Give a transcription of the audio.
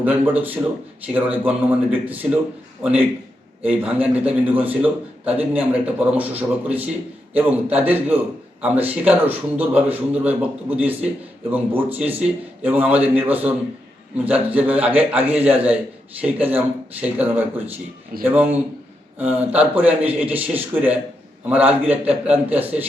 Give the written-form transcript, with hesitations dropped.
উঠান বৈঠক ছিল, সেখানে অনেক গণ্যমান্য ব্যক্তি ছিল, অনেক এই ভাঙ্গার নেতাবৃন্দগণ ছিল। তাদের নিয়ে আমরা একটা পরামর্শ সভা করেছি এবং তাদেরকেও আমরা শেখানোর সুন্দরভাবে সুন্দরভাবে বক্তব্য দিয়েছি এবং ভোট চেয়েছি এবং আমাদের নির্বাচন যাতে যেভাবে আগিয়ে যাওয়া যায় সেই কাজ আমরা করেছি। এবং তারপরে আমি এটা শেষ করে আমার আলগির একটা প্রান্তে আছে।